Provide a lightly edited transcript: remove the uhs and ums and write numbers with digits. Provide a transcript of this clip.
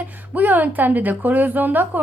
Bu yöntemde de korozyondan